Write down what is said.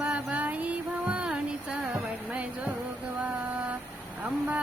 बाई भवानीचा वाङ्मय जोगवा. अंबा.